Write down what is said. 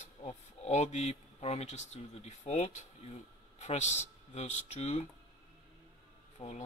of all the parameters to the default. You press those two for a long